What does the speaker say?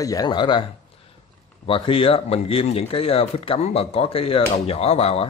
Giãn nở ra. Và khi á, mình ghim những cái phích cắm mà có cái đầu nhỏ vào á.